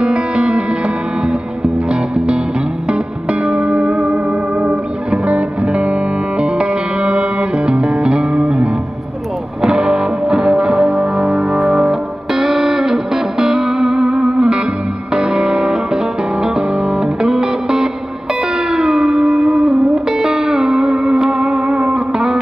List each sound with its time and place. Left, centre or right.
0.0 s music: right